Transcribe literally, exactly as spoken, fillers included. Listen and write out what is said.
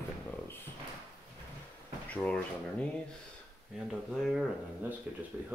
And those drawers underneath and up there, and then this could just be hooked.